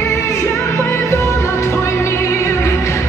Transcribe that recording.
Я пойду на твой мир.